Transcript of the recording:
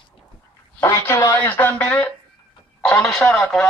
Bu iki vaizden biri konuşarak.